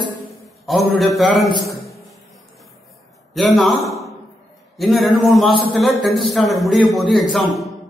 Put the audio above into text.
அவங்களுடைய பேரண்ட்ஸ்க்கு. ஏன்னா இன்னும் 2-3 மாசத்துல 10th standard முடிய போது எக்ஸாம்.